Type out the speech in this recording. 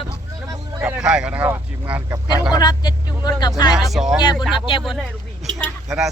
กลับค่ายกันนะครับทีมงานกลับค่ายแล้ว เป็นคนรับจะจุงรถกลับค่ายครับแก้บนครับแก้บน ชนะ